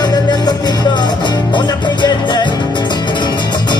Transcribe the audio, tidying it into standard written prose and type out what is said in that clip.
Una.